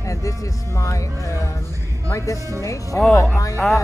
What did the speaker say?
And this is my destination. Oh,